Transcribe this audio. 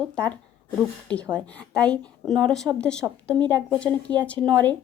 তার রূপটি হয়। তাই নর শব্দের সপ্তমীর এক বচনে কি আছে? নরে।